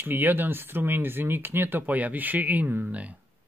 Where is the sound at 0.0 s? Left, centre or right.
Right.